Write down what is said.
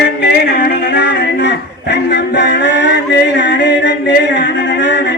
நன்னே நானே நன்னா தன்னம் தானே நானே நன்னே நானே.